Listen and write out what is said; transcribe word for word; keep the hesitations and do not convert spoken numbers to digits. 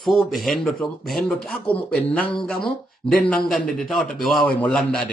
Fo ɓe hendoto, ɓe hendotako mo, ɓe nanga mo nden nangande nde tawata ɓe wawa mo landade.